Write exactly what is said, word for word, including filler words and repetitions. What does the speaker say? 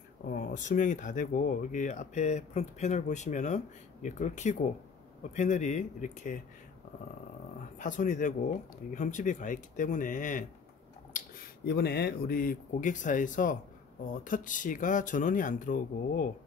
어, 수명이 다 되고 여기 앞에 프론트 패널 보시면은 이게 끓기고 어, 패널이 이렇게 어, 파손이 되고 이게 흠집이 가 있기 때문에 이번에 우리 고객사에서 어, 터치가 전원이 안 들어오고.